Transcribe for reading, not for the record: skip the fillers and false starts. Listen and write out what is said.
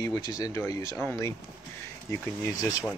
which is indoor use only, you can use this one.